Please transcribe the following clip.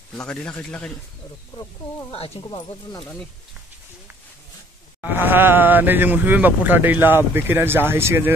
लागायदो लागायदो लागायदो। आथिंखौ माबाग्रोना लानि। नै जों मोनफैबाय होनबा फथा दैला, बेखौनो जाहैसिगोन जोङो।